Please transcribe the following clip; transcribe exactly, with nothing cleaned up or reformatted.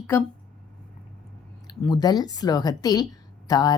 முதல் ஸ்லோகத்தில்.